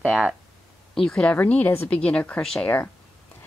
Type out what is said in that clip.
that you could ever need as a beginner crocheter.